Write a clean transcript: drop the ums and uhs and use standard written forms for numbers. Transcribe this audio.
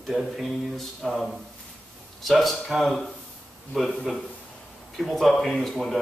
Dead painting is. So that's kind of, but people thought painting was going to die.